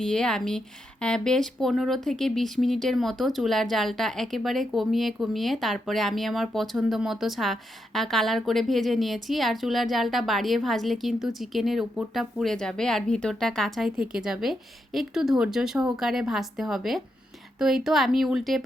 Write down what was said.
দিয়ে আমি বেশ 15 থেকে 20 মিনিটের মতো চুলার জালটা একেবারে কমিয়ে কমিয়ে তারপরে আমি আমার পছন্দ মতো কালার করে ভেজে নিয়েছি। আর চুলার জালটা বাড়িয়ে ভাজলে কিন্তু চিকেনের উপরটা পুড়ে যাবে আর ভিতরটা কাঁচাই থেকে যাবে। একটু ধৈর্য সহকারে ভাজতে হবে। তো এই তো আমি উল্টে।